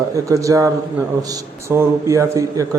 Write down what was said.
1100 રૂપિયાથી એક.